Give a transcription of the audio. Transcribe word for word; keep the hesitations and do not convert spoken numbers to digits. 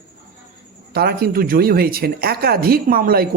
তারা কিন্তু জয়ী হয়েছেন একাধিক মামলায়।